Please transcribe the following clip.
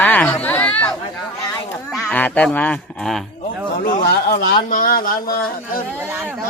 เติ้ลมา เอาลูกหลานเอาหลานมาหลานมาเติ้ล